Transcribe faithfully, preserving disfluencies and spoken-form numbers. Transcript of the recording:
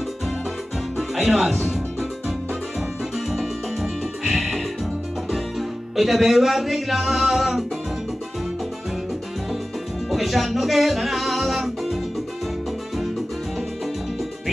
Ahí nomás. Hoy te veo arreglada, porque ya no queda nada.